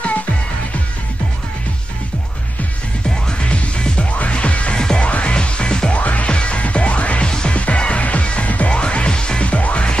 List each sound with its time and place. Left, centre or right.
3.4 s music: left
4.7 s music: left
5.9 s music: left
7.2 s music: left
7.5 s music: left